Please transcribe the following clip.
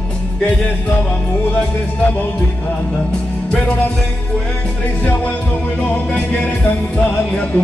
Que ella estaba muda, que estaba olvidada, pero ahora te encuentra y se ha vuelto muy loca y quiere cantarle a tu